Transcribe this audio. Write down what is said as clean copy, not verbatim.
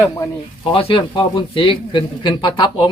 มื้อนี้ขอเชิญพ่อบุญศรีขึ้นประทับองค์